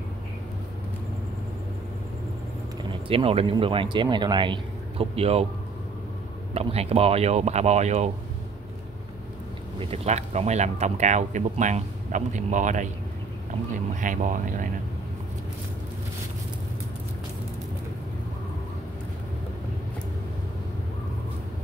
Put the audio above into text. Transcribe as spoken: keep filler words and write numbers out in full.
Cái này chém đầu đinh cũng được bạn, chém ngay chỗ này, thúc vô, đóng hai cái bo vô, ba bo vô. Vì thực lắc còn mới làm tông cao cái búp măng, đóng thêm bo đây, đóng thêm hai bo ngay chỗ này nữa.